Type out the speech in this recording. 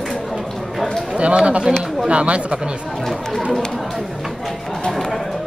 山の確認、あ、枚数確認です。